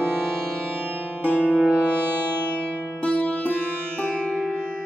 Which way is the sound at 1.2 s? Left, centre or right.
Left.